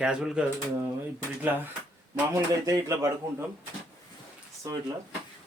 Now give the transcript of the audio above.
క్యాజువల్గా ఇప్పుడు ఇట్లా మామూలుగా అయితే ఇట్లా పడుకుంటాం. సో ఇట్లా.